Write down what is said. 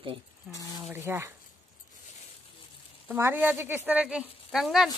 हाँ बढ़िया। तुम्हारी आज किस तरह की कंगन?